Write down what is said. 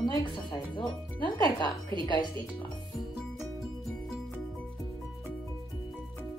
このエクササイズを何回か繰り返していきます。